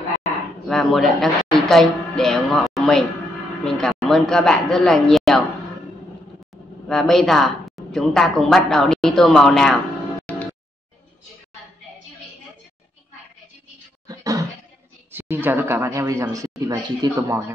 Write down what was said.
và một lượt đăng ký kênh để ủng hộ mình. Mình cảm ơn các bạn rất là nhiều. Và bây giờ chúng ta cùng bắt đầu đi tô màu nào. Xin chào tất cả bạn em, bây giờ mình sẽ đi vào chi tiết tô màu nha.